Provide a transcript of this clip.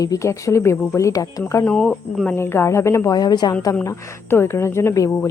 বেবিকে অ্যাকচুয়ালি বেবু বলেই ডাকতাম, কারণ ও মানে গার্ল হবে না বয় হবে জানতাম না, তো ওই কারণের জন্য বেবু বলি।